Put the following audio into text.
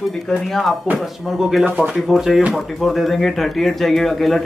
कोई दिक्कत नहीं है। आपको कस्टमर को अकेला 44 चाहिए 44 दे देंगे, 38 चाहिए अकेला।